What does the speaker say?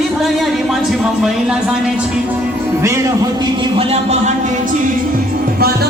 तयारी माझी मुंबईला जाण्याची, वेळ होती की भल्या पहाटेची.